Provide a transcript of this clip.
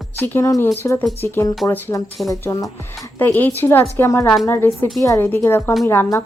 চিকেনও নিয়েছিল, তাই চিকেন করেছিলাম ছেলের জন্য। তাই এই ছিল আজকে আমার রান্নার রেসিপি। আর এদিকে দেখো আমি রান্না